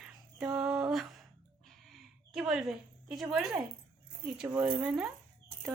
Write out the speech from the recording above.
তো কি বলবে? কিছু বলবে? কিছু বলবে না? তো।